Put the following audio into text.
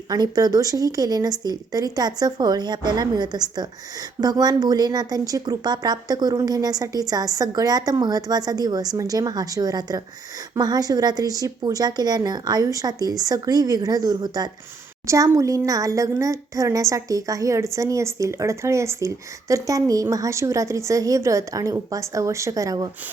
आणि प्रदोषही केले नसतील तरी त्याचं फळ हे आपल्याला मिळत असतं. भगवान भोलेनाथांची कृपा प्राप्त करून घेण्यासाठीचा सगळ्यात महत्त्वाचा दिवस म्हणजे महाशिवरात्र. महाशिवरात्रीची पूजा केल्यानं आयुष्यातील सगळी विघ्न दूर होतात. ज्या मुलींना लग्न ठरण्यासाठी काही अडचणी असतील, अडथळे असतील तर त्यांनी महाशिवरात्रीचं हे व्रत आणि उपवास अवश्य करावं.